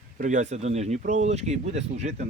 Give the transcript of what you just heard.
Прив'яжеться до нижньої проволочки і буде служити.